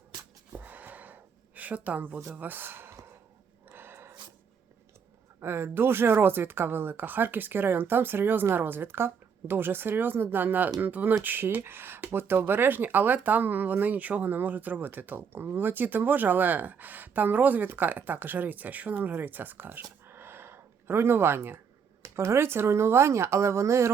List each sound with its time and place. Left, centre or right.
0.5 s gasp: right
2.4 s speech: right
3.7 s a sound: right
5.4 s speech: right
20.1 s a sound: right
22.0 s speech: right